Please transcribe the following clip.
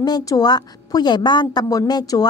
แม่จั๊วผู้ใหญ่บ้านตำบลแม่จั๊ว